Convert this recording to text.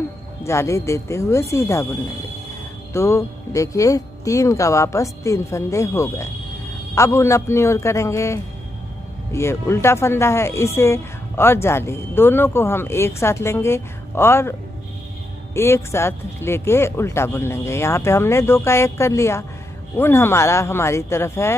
जाली देते हुए सीधा बुन लेंगे। तो देखिए 3 का वापस 3 फंदे हो गए। अब उन अपनी ओर करेंगे, ये उल्टा फंदा है, इसे और जाली दोनों को हम एक साथ लेंगे और एक साथ लेके उल्टा बुन लेंगे। यहाँ पे हमने 2 का 1 कर लिया। ऊन हमारा हमारी तरफ है।